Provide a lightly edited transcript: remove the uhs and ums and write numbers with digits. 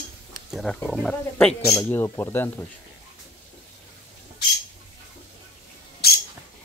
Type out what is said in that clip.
Carajo, me pica el oído por dentro.